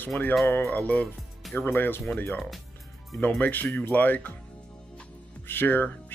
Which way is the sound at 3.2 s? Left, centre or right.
Left.